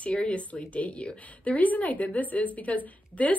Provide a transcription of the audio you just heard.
Seriously date you. The reason I did this is because this